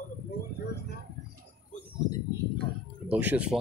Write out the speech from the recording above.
The Bushes.